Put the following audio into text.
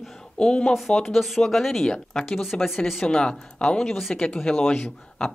ou uma foto da sua galeria. Aqui você vai selecionar aonde você quer que o relógio